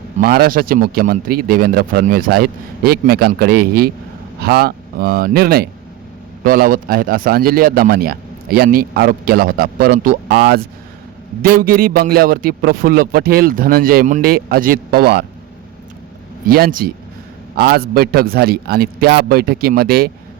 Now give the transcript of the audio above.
महाराष्ट्राचे मुख्यमंत्री देवेंद्र फडणवीस आहेत. एकमेकांकडेही हा निर्णय टोलावत आहेत, असं अंजली दमानिया यांनी आरोप केला होता. परंतु आज देवगिरी बंगल्यावरती प्रफुल्ल पटेल, धनंजय मुंडे, अजित पवार यांची आज बैठक झाली आणि त्या बैठकीमध्ये